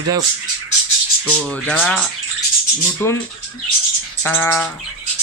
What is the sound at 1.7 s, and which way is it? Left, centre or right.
Speech, centre.